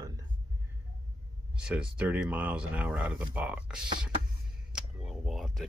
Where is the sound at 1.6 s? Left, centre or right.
Centre.